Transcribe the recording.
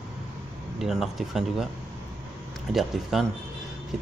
Dinonaktifkan juga, diaktifkan.